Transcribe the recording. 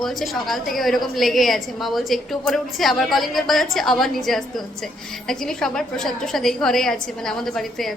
বলছে সকাল থেকে ওইরকম লেগেই আছে। মা বলছে একটু উপরে উঠছে, আবার কলিং বেল বাজাচ্ছে, আবার নিচে আসতে হচ্ছে। অ্যাকচুয়ালি সবার প্রসাদ টসাদ এই ঘরেই আছে, মানে আমাদের বাড়িতে।